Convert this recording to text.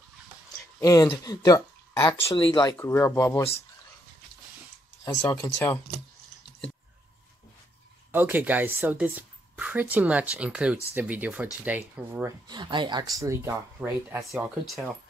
And they're actually like real bubbles, as y'all can tell. Okay guys, so this pretty much includes the video for today. I actually got raped, as y'all could tell.